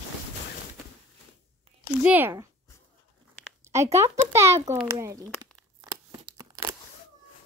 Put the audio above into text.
There. I got the bag already.